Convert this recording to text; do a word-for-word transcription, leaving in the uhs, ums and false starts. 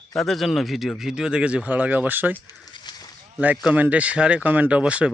তাদের জন্য video. Video দেখে যে ভালো লাগে অবশ্যই লাইক, কমেন্টে, শেয়ারে, কমেন্টে অবশ্যই।